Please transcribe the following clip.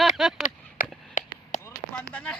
Puro panda na.